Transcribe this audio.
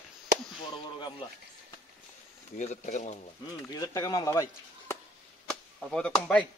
বড় বড় গামলা। 2000 টাকার মামলা। 2000 টাকার মামলা ভাই। অল্প কতক্ষণ ভাই।